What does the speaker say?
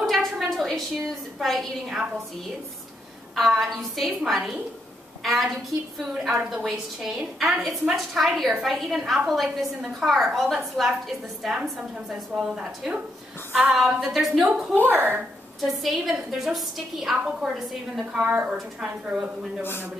Detrimental issues by eating apple seeds. You save money and you keep food out of the waste chain, and it's much tidier. If I eat an apple like this in the car, all that's left is the stem. Sometimes I swallow that too. That there's no core to save, and there's no sticky apple core to save in the car or to try and throw out the window when nobody